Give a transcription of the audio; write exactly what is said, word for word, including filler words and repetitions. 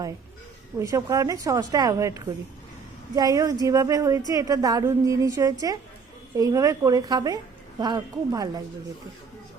ওইসব কারণে সসটা অ্যাভয়েড করি। যাই হোক, যেভাবে হয়েছে এটা দারুণ জিনিস হয়েছে। এইভাবে করে খাবে, খুব ভালো লাগবে খেতে।